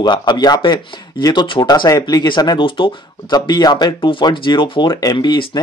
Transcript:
होगा। अब यहाँ पे ये तो छोटा सा एप्लीकेशन है दोस्तों, तब भी यहाँ पे 2.04 MB इसने।